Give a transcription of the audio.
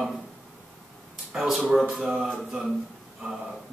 I also wrote the